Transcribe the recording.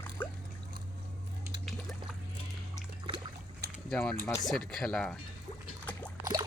যেমন মাছের খেলা।